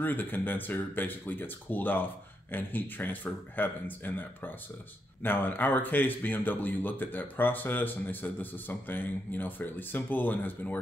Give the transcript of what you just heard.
Through the condenser basically gets cooled off and heat transfer happens in that process. Now, in our case, BMW looked at that process and they said this is something, fairly simple and has been working.